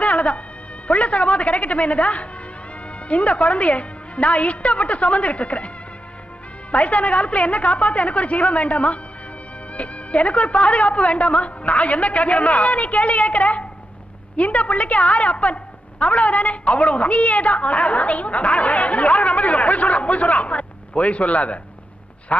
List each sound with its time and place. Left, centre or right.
0.0 s music: left
0.9 s a woman's voice: left